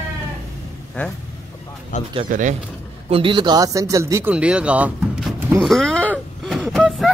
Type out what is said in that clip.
हैं? अब क्या करें? कुंडी लगा हसन, जल्दी कुंडी लगा।